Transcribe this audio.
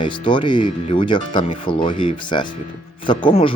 Історії, людях та міфології Всесвіту. В такому ж